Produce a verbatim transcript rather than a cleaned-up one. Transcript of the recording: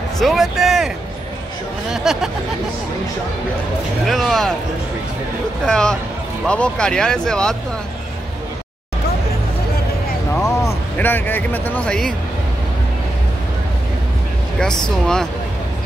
¡Súbete! Va, va a bocarear ese vato. No, mira, hay que meternos ahí. Caso, ma.